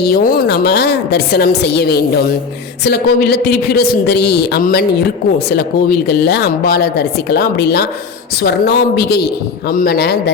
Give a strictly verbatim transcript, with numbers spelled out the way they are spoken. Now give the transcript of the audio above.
நம்ம தரிசனம் செய்ய வேண்டும். சில கோவிலில் திரிபுர சுந்தரி அம்மன் இருக்கும். சில கோவில்களில் அம்பாளை தரிசிக்கலாம். அப்படின்னா ஸ்வர்ணாம்பிகை அம்மனை.